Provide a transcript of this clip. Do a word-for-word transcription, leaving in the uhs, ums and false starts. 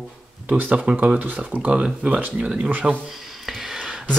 Tu staw kulkowy, tu staw kulkowy. Wybaczcie, nie będę nim ruszał.